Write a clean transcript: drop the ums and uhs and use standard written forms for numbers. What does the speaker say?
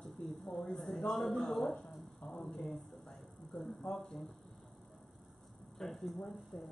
To pay for is the dollar below? Okay, good, okay. Okay. If you went there.